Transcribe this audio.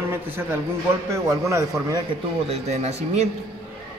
Sea de algún golpe o alguna deformidad que tuvo desde nacimiento.